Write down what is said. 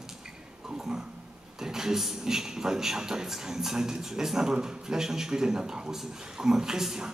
Guck mal, der Chris, weil ich habe da jetzt keine Zeit zu essen, aber vielleicht dann später in der Pause. Guck mal, Christian.